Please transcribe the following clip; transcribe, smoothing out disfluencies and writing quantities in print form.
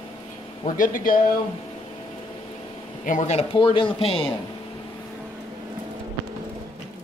We're good to go, and we're going to pour it in the pan.